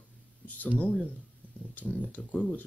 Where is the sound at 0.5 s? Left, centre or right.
Left.